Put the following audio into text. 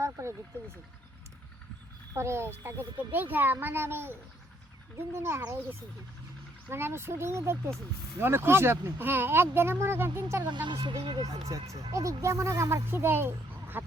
পরে ঘুরতে গেছি, পরে তাদেরকে দেখা মানে আমি দিন দিনে হারাই গেছি, মানে আমি শুটিংয়ে দেখতেছি। অনেক খুশি আপনি? হ্যাঁ, একদিনে মনে করেন 3-4 ঘন্টা আমি শুটিংয়ে দেখছি। আচ্ছা আচ্ছা। এদিক দিয়ে মনে করেন আমার খিদায় হাত।